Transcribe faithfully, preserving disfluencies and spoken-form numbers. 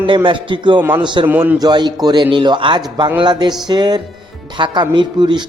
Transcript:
ম্যাচটিকেও মানুষের মন জয় করে নিল। আজ বাংলাদেশের ঢাকা মিরপুর।